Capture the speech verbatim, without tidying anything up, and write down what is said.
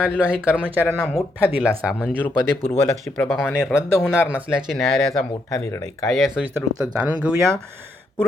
आलेलो आहे. कर्मचाऱ्यांना मोठा दिलासा, मंजूर पदे पूर्वलक्षी प्रभावाने रद्द होणार नसल्याचे न्यायालयाचा मोठा निर्णय. काय आहे सविस्तर वृत्त जाणून घेऊया.